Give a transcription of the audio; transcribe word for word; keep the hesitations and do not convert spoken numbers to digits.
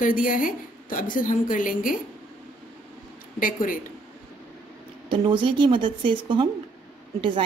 कर दिया है। तो अब इसे हम कर लेंगे डेकोरेट। तो नोज़ल की मदद से इसको हम डिज़ाइन।